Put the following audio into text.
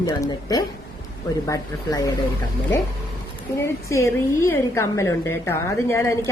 പിന്നെ വന്നിട്ട് ഒരു ബട്ടർഫ്ലൈയുടെ ഒരു കമ്മല്. പിന്നെ ഒരു ചെറിയൊരു കമ്മലുണ്ട് കേട്ടോ. അത് ഞാൻ എനിക്ക്